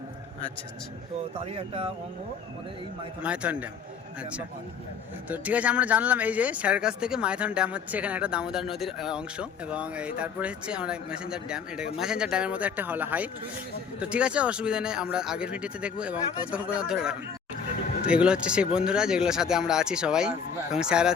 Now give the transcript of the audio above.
আচ্ছা আচ্ছা। তো তারই একটা অঙ্গ আমাদের এই মাইথন। মাইথন ড্যাম। আচ্ছা, তো ঠিক আছে, আমরা জানলাম এই যে স্যারের কাছ থেকে মাইথন ড্যাম হচ্ছে এখানে একটা দামোদর নদীর অংশ, এবং এই তারপরে হচ্ছে আমরা ম্যাসেঞ্জার ড্যাম, এটা ম্যাসেঞ্জার ড্যামের মতো একটা হল হয়। তো ঠিক আছে, অসুবিধা নেই, আমরা আগের ভিডিওতে দেখবো এবং ততক্ষণ পর্যন্ত ধরে রাখুন। তো এগুলো হচ্ছে সেই বন্ধুরা যেগুলোর সাথে আমরা আছি সবাই, এবং স্যার।